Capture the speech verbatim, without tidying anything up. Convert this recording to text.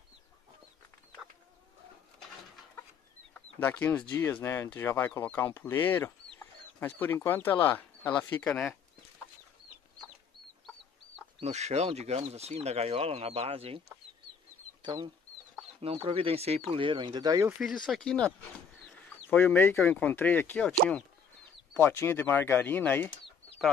Daqui uns dias, né, a gente já vai colocar um puleiro. Mas por enquanto ela, ela fica, né, no chão, digamos assim, na gaiola, na base, hein? Então não providenciei puleiro ainda. Daí eu fiz isso aqui na... Foi o meio que eu encontrei aqui, ó. Tinha um potinho de margarina aí. Pra